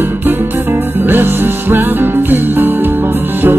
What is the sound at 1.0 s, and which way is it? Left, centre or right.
Music, right.